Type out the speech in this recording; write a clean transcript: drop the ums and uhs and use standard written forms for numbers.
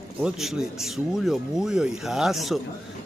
Otišli Suljo, Mujo i Haso.